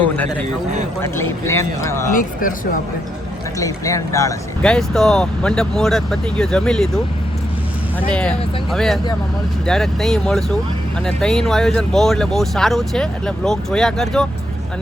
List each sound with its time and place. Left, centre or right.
0.0 s a man's voice: centre
2.1 s speech: left
3.6 s speech: centre
8.1 s speech: centre